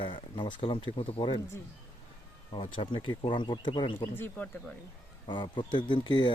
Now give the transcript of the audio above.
নামাজ কালাম ঠিক মতো পড়েন? জি। ও আচ্ছা, আপনি কি কোরআন পড়তে পারেন? জি, পড়তে পারি। প্রত্যেকদিন কি?